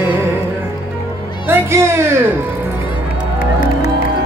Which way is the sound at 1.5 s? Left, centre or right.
Right.